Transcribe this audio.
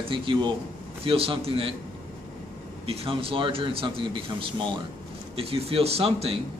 I think you will feel something that becomes larger and something that becomes smaller. If you feel something